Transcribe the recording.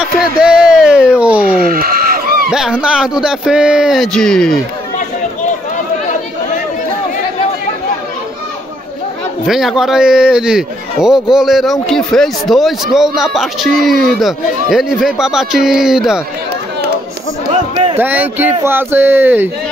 Defendeu! Bernardo defende. Vem agora ele, o goleirão que fez 2 gols na partida. Ele vem pra batida. Tem que fazer.